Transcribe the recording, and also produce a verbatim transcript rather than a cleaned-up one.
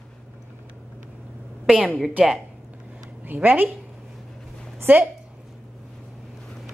Bam, you're dead. Okay, ready? Sit.